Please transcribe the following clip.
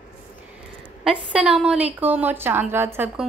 अस्सलामुअलैकुम और चांद रात सबको।